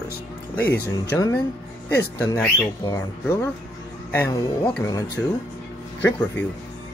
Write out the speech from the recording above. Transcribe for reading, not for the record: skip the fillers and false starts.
Ladies and gentlemen, it's the Natural Born Thriller, and welcome everyone to Drink Review.